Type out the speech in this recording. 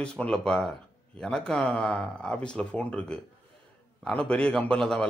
Use பண்ணலப்பா. எனக்கும் ஆஃபீஸில் phone இருக்குது. நானும் பெரிய கம்பெனியில் தான் வேலை.